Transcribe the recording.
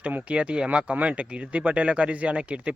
મૂકી હતી, એમાં કમેન્ટ કીર્તિ પટેલે કરી છે અને કીર્તિ